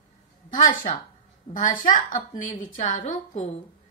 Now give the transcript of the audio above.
भाषा। भाषा अपने विचारों को।